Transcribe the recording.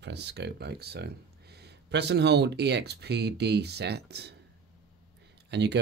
Press scope like so. Press and hold EXPD set, and you go